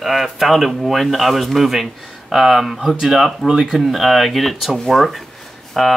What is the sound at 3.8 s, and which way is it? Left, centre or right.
Speech, centre.